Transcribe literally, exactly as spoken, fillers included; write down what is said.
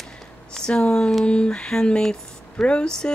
Some handmade roses.